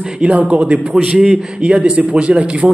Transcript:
Il a encore des projets. Il y a de ces projets-là qui vont